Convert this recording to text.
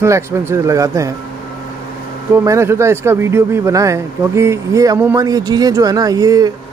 Expenses लगाते हैं। तो मैंने सोचा इसका वीडियो भी बनाएं, क्योंकि ये अमूमन ये चीज़ें जो है ना, ये।